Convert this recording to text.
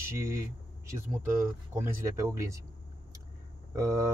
Și îți mută comenzile pe oglinzi.